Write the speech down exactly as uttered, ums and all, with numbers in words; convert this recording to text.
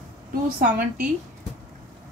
Two seventy.